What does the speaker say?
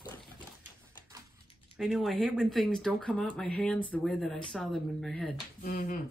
I know, I hate when things don't come out my hands the way that I saw them in my head. Mm-hmm.